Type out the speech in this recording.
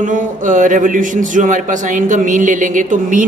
दोनों रेवोल्यूशंस जो हमारे पास आए इनका मीन ले लेंगे। तो मीन।